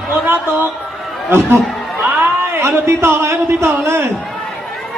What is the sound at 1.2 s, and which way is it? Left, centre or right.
Speech, right.